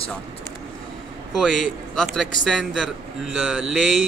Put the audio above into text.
Esatto. Poi l'altro extender, lei.